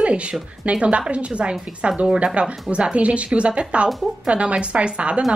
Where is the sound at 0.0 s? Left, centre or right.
Right.